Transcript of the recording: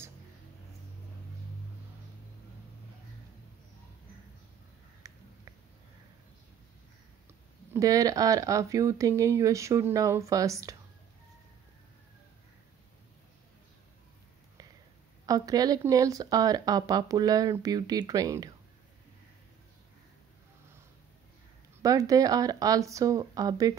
There are a few things you should know first. Acrylic nails are a popular beauty trend, but they are also a bit